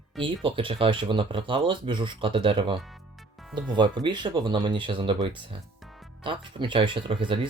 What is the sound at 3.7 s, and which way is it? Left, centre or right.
Speech, centre.